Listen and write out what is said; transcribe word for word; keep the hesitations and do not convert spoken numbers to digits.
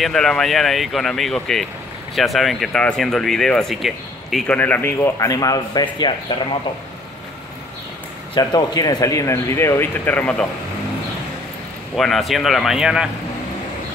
Haciendo la mañana ahí con amigos que ya saben que estaba haciendo el video, así que... Y con el amigo Animal Bestia Terremoto. Ya todos quieren salir en el video, ¿viste, Terremoto? Bueno, haciendo la mañana.